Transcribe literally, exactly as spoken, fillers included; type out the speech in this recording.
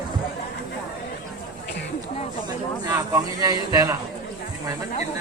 หน้ากองใหญ่ๆอยู่แต่ละ ทำไมมันกิน